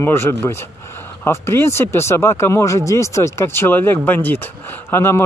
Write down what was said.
Может быть. А в принципе собака может действовать как человек-бандит. Она может